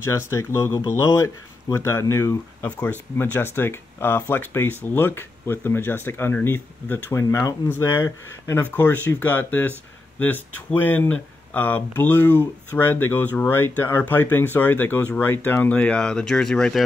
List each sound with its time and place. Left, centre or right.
0.0 s speech: left
2.6 s speech: left
8.7 s speech: left